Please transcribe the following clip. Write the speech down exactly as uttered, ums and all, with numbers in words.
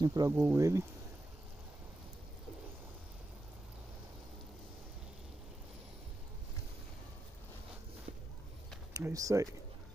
Pra gol ele. É isso aí.